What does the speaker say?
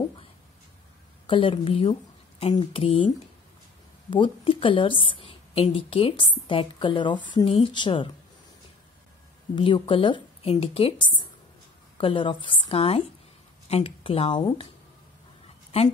Color blue and green, both the colors indicates that color of nature. Blue color indicates color of sky and cloud, and